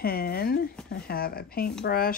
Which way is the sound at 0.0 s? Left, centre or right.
Left.